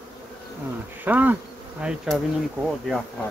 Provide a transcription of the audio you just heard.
Așa, aici venim cu o diafragmă.